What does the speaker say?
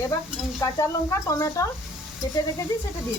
এবার কাঁচা লঙ্কা, টমেটো কেটে রেখেছি, সেটা দিয়ে।